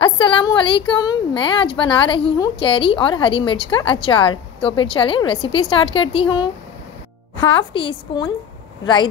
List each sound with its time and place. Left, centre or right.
0.0 s a woman's voice: centre
7.7 s a woman's voice: left